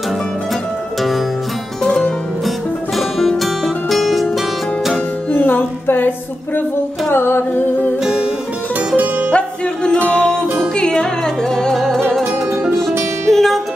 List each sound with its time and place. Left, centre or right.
3.0 s music: centre
5.3 s music: left
7.1 s humming: left
8.0 s music: centre
8.9 s music: right
10.1 s music: centre
13.3 s music: centre